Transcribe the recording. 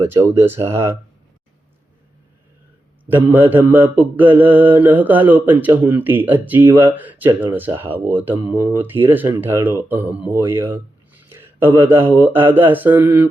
14 સહા. ધમ્મા ધમ્મા પુગ્ગલ નહકાલો પંચહુંતી અજીવા ચલણ સહાવો ધમ્મો ધીર સંઠાણો અહમોય. અવગાહો આગાસમ.